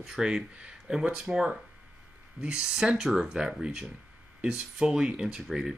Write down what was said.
Trade. And what's more, the center of that region is fully integrated.